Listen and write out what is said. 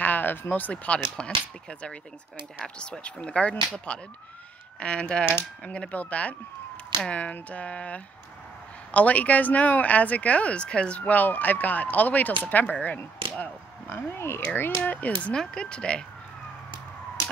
Have mostly potted plants because everything's going to have to switch from the garden to the potted. And I'm going to build that, and I'll let you guys know as it goes because, well, I've got all the way till September, and whoa, my area is not good today.